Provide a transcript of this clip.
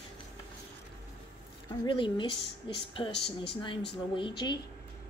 I really miss this person. His name's Luigi.